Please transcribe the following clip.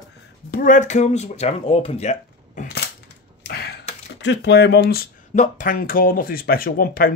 Breadcrumbs, which I haven't opened yet. Just plain ones, not panko, nothing special. £1.